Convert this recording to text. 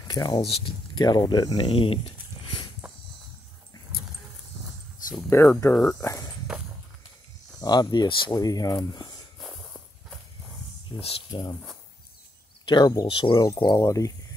Cattle didn't eat. So bare dirt, obviously, just terrible soil quality.